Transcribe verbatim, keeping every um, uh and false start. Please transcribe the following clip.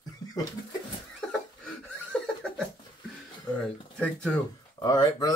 All right, take two. All right, brother.